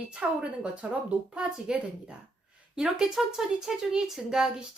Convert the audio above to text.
차오르는 것처럼 높아지게 됩니다. 이렇게 천천히 체중이 증가하기